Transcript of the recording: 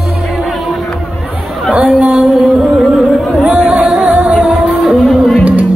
อลัง